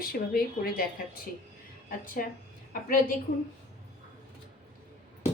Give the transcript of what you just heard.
সেভাবেই করে দেখাচ্ছি। আচ্ছা, আপনারা দেখুন।